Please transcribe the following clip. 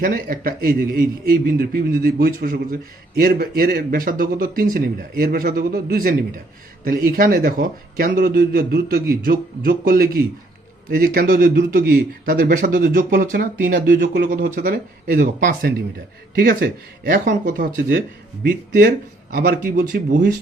এখানে একটা এই দিকে এই বিন্দু পি বিন্দু দিয়ে বহিঃস্পর্শ করছে, এর এর ব্যাসার্ধ কত? 3 সেন্টিমিটার। এর ব্যাসার্ধ কত? 2 সেন্টিমিটার। তাহলে এখানে দেখো কেন্দ্র দুই দূরত্ব কি যোগ যোগ করলে কি, এই যে কেন্দ্র দুই দূরত্ব কি তাদের ব্যাসার্ধ যোগফল হচ্ছে না? 3 আর 2 যোগ করলে কত হচ্ছে তাহলে? এই দেখো 5 সেন্টিমিটার। ঠিক আছে, এখন কথা হচ্ছে যে বৃত্তের আবার কি বলছি,